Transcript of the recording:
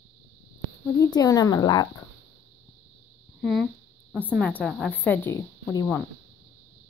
What are you doing on my lap? Hmm? What's the matter? I've fed you. What do you want?